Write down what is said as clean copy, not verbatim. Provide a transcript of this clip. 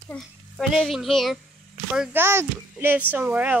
We're living here. Where God lives somewhere else.